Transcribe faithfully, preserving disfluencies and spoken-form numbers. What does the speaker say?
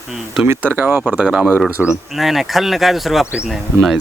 तुम्ही तर काय वापरता का रामा ॲग्रोटेक सोडून? नाही नाही, खालनं काय दुसरं वापरीत नाही मी. नाही.